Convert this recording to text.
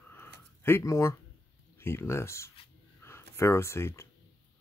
Heat more, heat less. Ferroseed.